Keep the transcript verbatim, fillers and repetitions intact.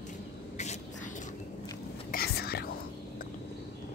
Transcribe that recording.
Gak seru.